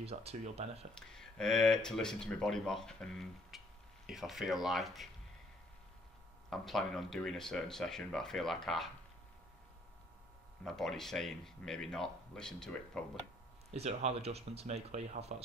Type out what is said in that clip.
Use that to your benefit? To listen to my body more, and if I feel like I'm planning on doing a certain session, but I feel like my body's saying maybe not, listen to it probably. Is there a hard adjustment to make where you have that